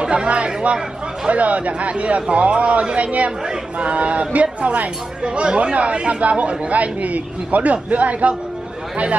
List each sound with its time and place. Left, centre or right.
0.0 s speech: right
1.3 s a man's voice: right
3.0 s a man's voice: right
5.2 s a man's voice: right